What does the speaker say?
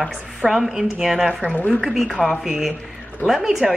From Indiana, from Lucavi Coffee. Let me tell